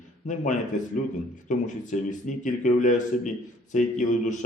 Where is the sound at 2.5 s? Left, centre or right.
Left.